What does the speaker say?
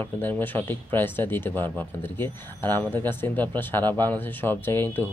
আপনাদের আমরা সঠিক প্রাইসটা দিতে পারবো আপনাদেরকে। আর আমাদের কাছে কিন্তু আপনার সারা বাংলাদেশের সব জায়গায় কিন্তু।